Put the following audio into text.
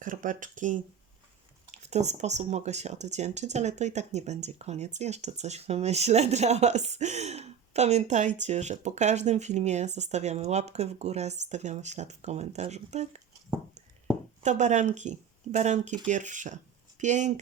Kropeczki. W ten sposób mogę się odwdzięczyć, ale to i tak nie będzie koniec. Jeszcze coś wymyślę dla Was. Pamiętajcie, że po każdym filmie zostawiamy łapkę w górę, zostawiamy ślad w komentarzu, tak? To baranki. Baranki pierwsze. Piękne.